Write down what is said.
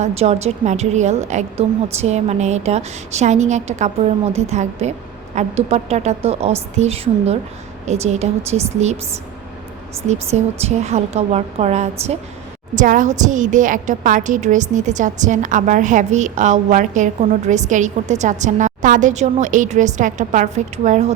Georgette material, একদম হচ্ছে মানে এটা শাইনিং একটা কাপড়ের মধ্যে থাকবে। আর দুপাট্টাটা তো অস্থির সুন্দর। এই যে এটা হচ্ছে স্লিভসে হচ্ছে হালকা ওয়ার্ক করা আছে। যারা হচ্ছে ঈদে একটা পার্টি ড্রেস নিতে চাচ্ছেন, আবার হেভি ওয়ার্কের কোনো ড্রেস ক্যারি করতে চাচ্ছেন না, তাদের জন্য এই ড্রেসটা একটা পারফেক্ট ওয়্যার।